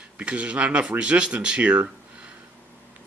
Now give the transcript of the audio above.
Because there's not enough resistance here.